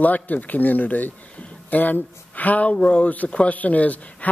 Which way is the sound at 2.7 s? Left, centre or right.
Left.